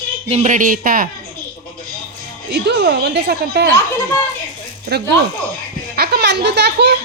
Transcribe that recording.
ದಿಂಬು ರೆಡಿ ಆಯ್ತಾ? ಇದು ಒಂದೇ ಸಾಕಂತ ರಗ್ಗು ಅಕ್ಕ ಮಂದದಾಕು.